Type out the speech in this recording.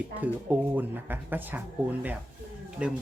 ถือปูนนะคะ ก็ฉาบปูนแบบเ